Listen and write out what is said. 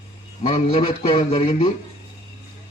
మనం నిలబెట్టుకోవడం జరిగింది.